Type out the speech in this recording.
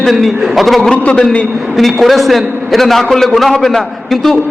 দেননি অথবা গুরুত্ব দেননি, তিনি করেছেন, এটা না করলে গুনাহ হবে না, কিন্তু।